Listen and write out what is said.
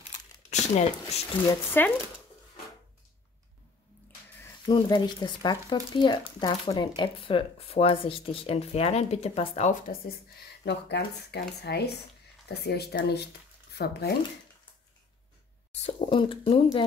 Schnell stürzen. Nun werde ich das Backpapier da von den Äpfeln vorsichtig entfernen. Bitte passt auf, das ist noch ganz, ganz heiß, dass ihr euch da nicht verbrennt. So, und nun werde